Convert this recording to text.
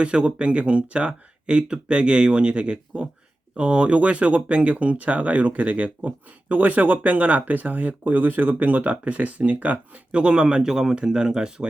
요거 뺀 게 공차 A2 빼기 A1이 되겠고, 요거에서 요거 뺀 게 공차가 이렇게 되겠고, 요거에서 요거 뺀 건 앞에서 했고, 여기서 요거 뺀 것도 앞에서 했으니까 요것만 만족하면 된다는 걸 알 수가.